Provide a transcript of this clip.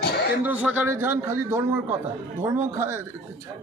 কেন্দ্র সরকারে যান, খালি ধর্মের কথা, ধর্ম।